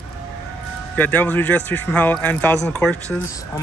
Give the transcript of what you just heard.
You got Devil's Rejects, 3 from Hell, and Thousand Corpses.